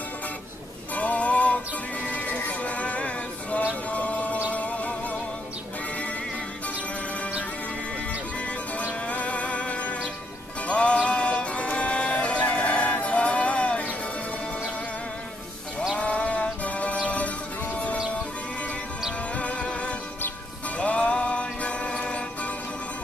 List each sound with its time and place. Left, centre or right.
0.9 s music: left
8.7 s music: left
16.0 s music: left
19.3 s music: left